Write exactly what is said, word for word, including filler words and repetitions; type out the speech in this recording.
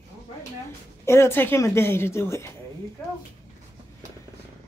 All right now. It'll take him a day to do it. There you go.